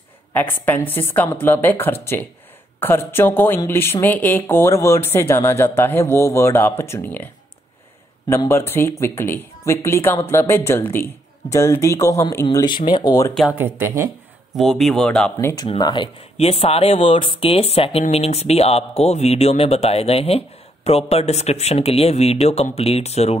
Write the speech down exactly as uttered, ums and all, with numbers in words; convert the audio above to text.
Expenses का मतलब है खर्चे। खर्चों को इंग्लिश में एक और वर्ड से जाना जाता है, वो वर्ड आप चुनिए। Number three, quickly. Quickly का मतलब है जल्दी। जल्दी को हम इंग्लिश में और क्या कहते हैं, वो भी वर्ड आपने चुनना है। ये सारे वर्ड्स के सेकंड मीनिंग्स भी आपको वीडियो में बताए गए हैं। प्रॉपर डिस्क्रिप्शन के लिए वीडियो कंप्लीट जरूर।